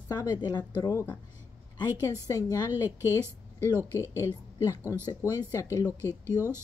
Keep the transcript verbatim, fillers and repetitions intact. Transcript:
Sabe de la droga. Hay que enseñarle qué es lo que el, las consecuencias, que lo que Dios.